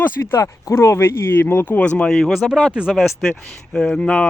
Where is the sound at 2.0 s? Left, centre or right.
Centre.